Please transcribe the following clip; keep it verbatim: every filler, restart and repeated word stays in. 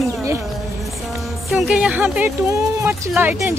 ये क्योंकि यहाँ पे टू मच लाइटें।